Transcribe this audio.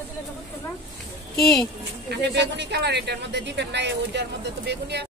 কি? বেগুনি কালার এটার মধ্যে দিবেন না, ওইটার মধ্যে তো বেগুনি।